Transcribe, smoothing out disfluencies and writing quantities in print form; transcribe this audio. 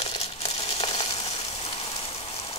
(no speech)